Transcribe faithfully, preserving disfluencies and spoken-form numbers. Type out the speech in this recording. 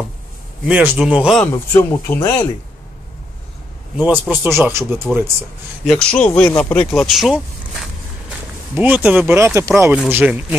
між ногами в цьому тунелі, ну, у вас просто жах, що буде творитися. Якщо ви, наприклад, що, будете вибирати правильну жін, ну,